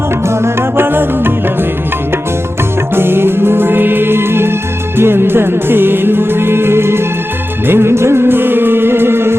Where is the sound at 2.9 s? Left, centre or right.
Right.